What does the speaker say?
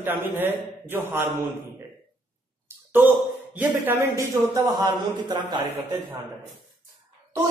Vitamin है जो hormone भी है। तो ये विटामिन डी जो होता है वह हार्मोन की तरह कार्य करते हैं, ध्यान रखें। तो